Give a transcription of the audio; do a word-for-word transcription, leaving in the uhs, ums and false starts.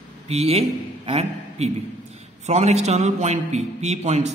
P A and P B. From an external point P, P point.